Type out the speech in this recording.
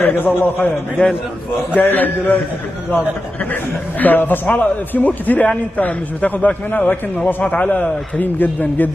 جزاه الله خيرا، جاي لك دلوقتي. فسبحان الله في أمور كتير يعني انت مش بتاخد بالك منها، ولكن الله سبحانه وتعالى كريم جدا جدا.